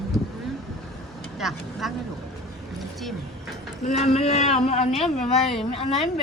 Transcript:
จ้ะล้างให้ลูกน้ำจิ้ม มันแล้วมันเอาเนี้ยไปไว้มันเอาไหนไป